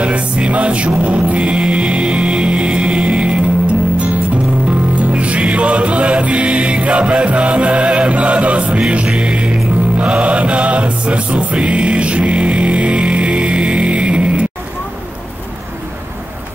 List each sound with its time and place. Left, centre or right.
0.0 s music: right
4.6 s music: right